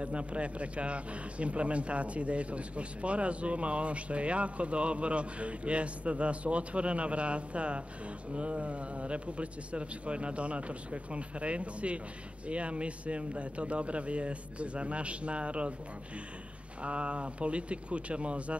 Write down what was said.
Jedna prepreka implementaciji Dejtonskog sporazuma. Ono što je jako dobro jeste da su otvorena vrata Republici Srpskoj na donatorskoj konferenciji i ja mislim da je to dobra vijest za naš narod, a politiku ćemo za